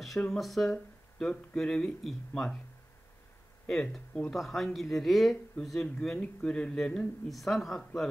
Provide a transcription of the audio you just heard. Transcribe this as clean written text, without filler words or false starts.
Aşılması. 4. Görevi ihmal. Evet, burada hangileri özel güvenlik görevlilerinin insan hakları